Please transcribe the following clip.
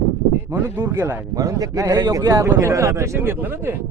म्हणून दूर केला आहे. म्हणून ते नाही, हे योग्य आहे, बरोबर आहे. ऑब्जेक्शन घेतलं ना ते.